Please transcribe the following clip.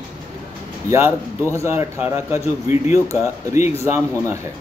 यार 2018 का जो वीडियो का री एग्ज़ाम होना है।